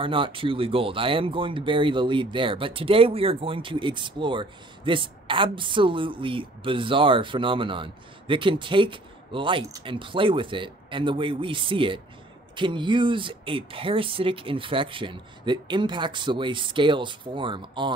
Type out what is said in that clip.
Are not truly gold. I am going to bury the lead there, but today we are going to explore this absolutely bizarre phenomenon that can take light and play with it, and the way we see it can use a parasitic infection that impacts the way scales form on.